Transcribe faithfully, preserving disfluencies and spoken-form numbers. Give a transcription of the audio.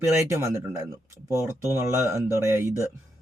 കോപ്പിറൈറ്റും വന്നിട്ടുണ്ടായിരുന്നു പുറത്തു നിന്നുള്ള, എന്താ പറയുക, ഇത്.